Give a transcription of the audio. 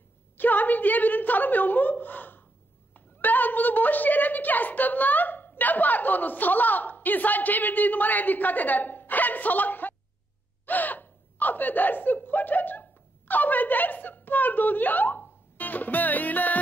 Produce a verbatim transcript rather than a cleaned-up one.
Kamil diye birini tanımıyor mu? Ben bunu boş yere mi kestim lan? Ne pardonu salak! İnsan çevirdiği numaraya dikkat eder. Hem salak hem... Affedersin kocacığım. Affedersin pardon ya. Böyle.